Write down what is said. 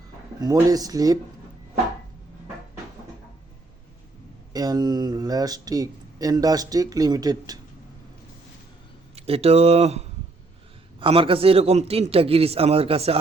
Molly slip industry limited. এটা আমার কাছে এরকম তিনটা গিরিজ আমার কাছে।